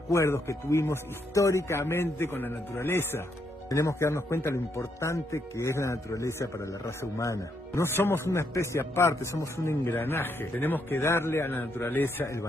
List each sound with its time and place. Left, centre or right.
0.1 s speech: left
3.6 s speech: left
4.0 s speech: left
11.0 s speech: left